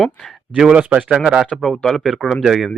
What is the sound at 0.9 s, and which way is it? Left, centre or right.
Speech, right.